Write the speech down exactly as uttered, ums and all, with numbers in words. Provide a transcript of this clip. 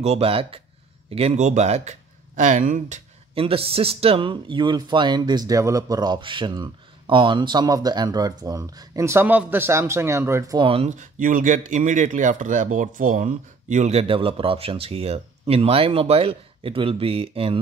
Go back, again go back, and in the system you will find this developer option on some of the Android phones. In some of the Samsung Android phones, you will get immediately after the about phone, you will get developer options here. In my mobile, it will be in